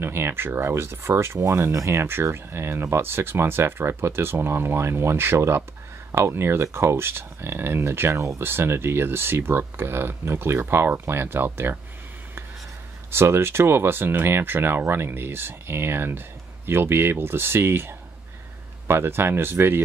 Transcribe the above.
New Hampshire. I was the first one in New Hampshire, and about 6 months after I put this one online, one showed up out near the coast in the general vicinity of the Seabrook nuclear power plant out there. So there's two of us in New Hampshire now running these, and you'll be able to see by the time this video